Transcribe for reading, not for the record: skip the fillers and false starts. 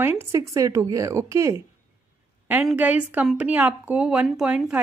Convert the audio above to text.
0.68 हो गया है। Okay and guys, company आपको 1.5।